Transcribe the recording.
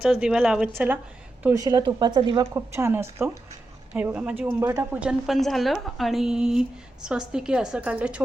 दिवा लावत चला. तुळशीला तुपाचा दिवा खूप छान असतो. हे बघा, माझी उंबरठा पूजन पण झालं आणि स्वस्तिकी असं काढलं.